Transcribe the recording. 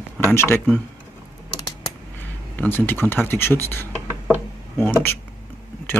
Reinstecken, dann sind die Kontakte geschützt und der